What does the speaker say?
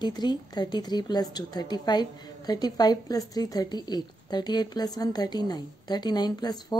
33, 33 plus 2 35, 35 plus 3 38, 38 plus 1 39, 39 plus 4.